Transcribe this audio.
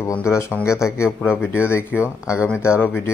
বন্ধুরা সঙ্গে থাকিও, পুরো ভিডিও দেখিও, আগামীতে আরও ভিডিও।